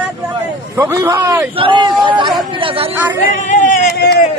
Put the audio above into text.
রবি ভাই।